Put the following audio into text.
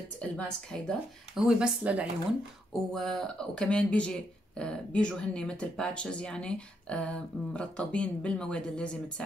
ال mask هيدا هو بس للعيون، وكمان بيجوا هن مثل patches، يعني مرطبين بالمواد اللازم تساعد.